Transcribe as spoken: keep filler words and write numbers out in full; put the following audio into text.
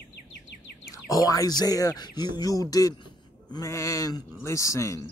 Oh, Isaiah, you, you did. Man, listen.